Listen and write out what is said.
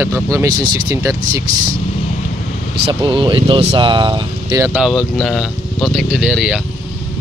Proclamation 1636. Isa po ito sa tinatawag na protected area.